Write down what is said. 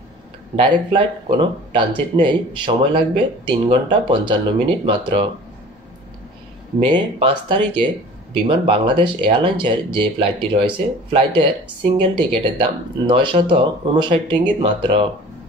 Direct flight, কোনো transit নেই, সময় লাগবে 3 ঘন্টা 55 মিনিট মাত্র। মে 5 তারিখে বিমান বাংলাদেশ এয়ারলাইন্সের যে ফ্লাইটটি রয়েছে, ফ্লাইটের সিঙ্গেল টিকিটের দাম 959 রিঙ্গিত মাত্র।